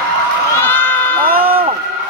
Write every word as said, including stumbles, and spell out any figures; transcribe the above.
아!